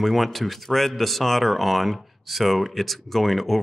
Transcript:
We want to thread the solder on so it's going over.